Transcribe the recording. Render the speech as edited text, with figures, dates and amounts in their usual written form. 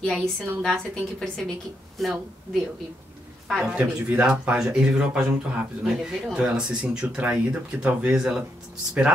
E aí, se não dá, você tem que perceber que não deu. E parar É o tempo de virar a página. Ele virou a página muito rápido, né? Ele virou. Então ela se sentiu traída, porque talvez ela esperava.